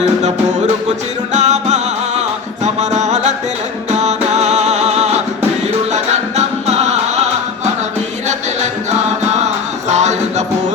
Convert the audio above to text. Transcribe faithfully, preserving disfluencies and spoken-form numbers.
సాయుధ పోరుకు చిరునామా సమరాల తెలంగాణ. వీరుల గన్నమ్మ మన వీర తెలంగాణ. సాయుధ పోరు.